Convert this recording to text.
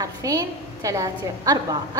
حرفين، 3، 4.